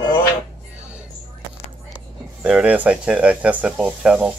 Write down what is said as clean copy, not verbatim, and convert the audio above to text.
There it is. I tested both channels.